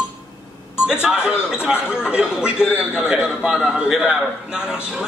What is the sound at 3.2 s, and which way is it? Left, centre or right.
Speech, centre.